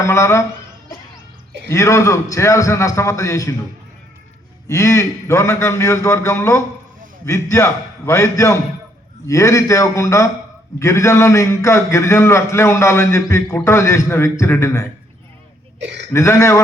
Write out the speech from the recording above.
అమలారా, ఈరోజు చేయాల్సిన నష్టమంతా చేసిండు. ఈ డోర్నకల్ నియోజకవర్గంలో విద్య, వైద్యం ఏది తేవకుండా గిరిజనులను ఇంకా గిరిజనులు అట్లే ఉండాలని చెప్పి కుట్రలు చేసిన వ్యక్తి రెడ్డి నాయక్. నిజంగా ఎవరు